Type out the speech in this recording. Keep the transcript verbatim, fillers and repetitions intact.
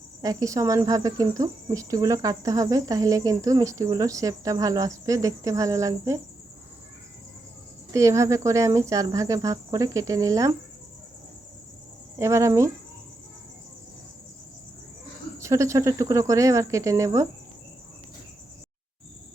একই সমানভাবে কিন্তু মিষ্টিগুলো কাটতে হবে, তাহলে কিন্তু মিষ্টিগুলোর শেপটা ভালো আসবে, দেখতে ভালো লাগবে। তো এভাবে করে আমি চার ভাগে ভাগ করে কেটে নিলাম। এবার আমি ছোট ছোট টুকরো করে এবার কেটে নেব।